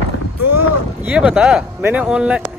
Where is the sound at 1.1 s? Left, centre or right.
Centre.